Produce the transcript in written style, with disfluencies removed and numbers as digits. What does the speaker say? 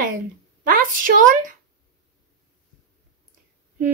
Was schon?